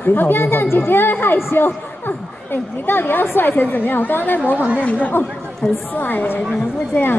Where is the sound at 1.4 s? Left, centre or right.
Left.